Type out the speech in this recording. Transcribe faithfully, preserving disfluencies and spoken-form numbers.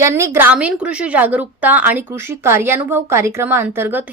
यांनी ग्रामीण कृषी जागरूकता आणि कृषी कार्यानुभव कार्यक्रमाअंतर्गत.